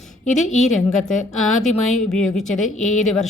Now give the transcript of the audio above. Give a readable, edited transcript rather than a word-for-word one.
ഇത് ഈ രംഗത്ത് ആദ്യമായി ഉപയോഗിച്ചത് ഏത് വർഷം?